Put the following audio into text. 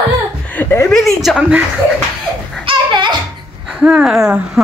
Ebeleyeceğim. Ebe. Ha.